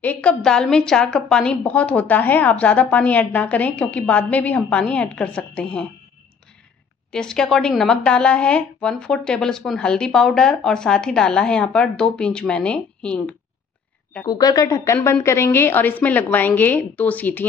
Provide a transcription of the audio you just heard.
1 cup दाल में 4 cup पानी बहुत होता है, आप ज़्यादा पानी ऐड ना करें क्योंकि बाद में भी हम पानी ऐड कर सकते हैं। टेस्ट के अकॉर्डिंग नमक डाला है, 1/4 टेबल स्पून हल्दी पाउडर और साथ ही डाला है यहाँ पर 2 पिंच मैंने हींग। कुकर का ढक्कन बंद करेंगे और इसमें लगवाएंगे 2 सीटियाँ।